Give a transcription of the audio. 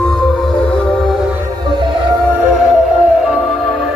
(no speech)